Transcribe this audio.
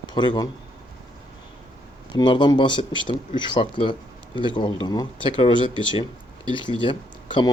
Porygon. Bunlardan bahsetmiştim. 3 farklı lig olduğunu. Tekrar özet geçeyim. İlk lige Common.